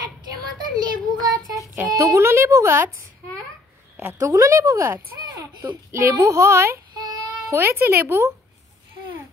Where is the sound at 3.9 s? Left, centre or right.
Right.